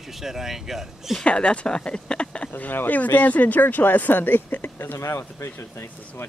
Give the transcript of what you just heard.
Said I ain't got it. Yeah, that's right. He was dancing in church last Sunday. Doesn't matter what the preacher thinks, it's what